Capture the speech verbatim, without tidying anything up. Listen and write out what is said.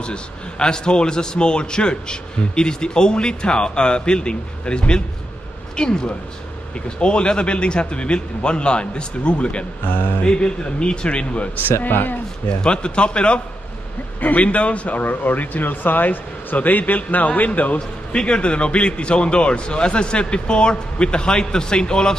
As tall as a small church. It is the only tower, uh, building that is built inwards, because all the other buildings have to be built in one line. This is the rule again. Uh, They built it a meter inwards. Set back. Yeah. Yeah. But to top it off, the windows are original size, so they built now windows bigger than the nobility's own doors. So as I said before, with the height of Saint Olaf's